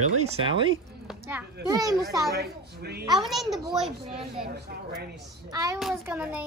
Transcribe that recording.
Really, Sally? Yeah. Your name is Sally. I would name the boy Brandon. I was gonna name.